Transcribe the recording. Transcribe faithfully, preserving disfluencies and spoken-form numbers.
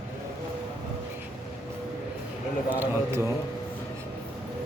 তো।